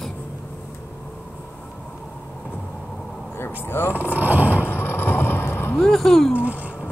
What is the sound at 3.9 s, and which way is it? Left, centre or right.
Speech, right.